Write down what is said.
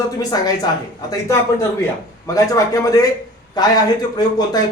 तुम्ही सांगायचं आहे. आता इथं आपण ठरवूया, मगाच्या वाक्यामध्ये काय आहे, तो प्रयोग कोणता आहे.